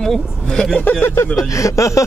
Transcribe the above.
На Белке один район.